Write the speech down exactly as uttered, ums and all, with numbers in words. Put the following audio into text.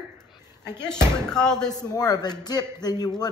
I guess you would call this more of a dip than you would.